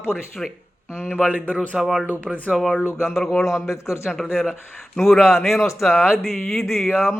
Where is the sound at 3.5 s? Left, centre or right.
Left.